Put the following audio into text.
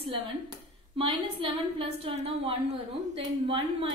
11, minus 11 plus 12 னா 1 வரும். Then 1.